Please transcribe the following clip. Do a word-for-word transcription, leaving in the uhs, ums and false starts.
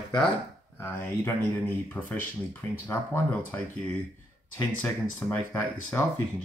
That. Uh, you don't need any professionally printed up one. It'll take you ten seconds to make that yourself. You can